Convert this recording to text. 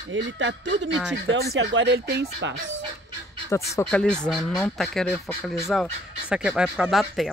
Ele tá tudo mitidão, que agora ele tem espaço. Tá desfocalizando, não tá querendo focalizar, ó. Isso aqui é por causa da tela.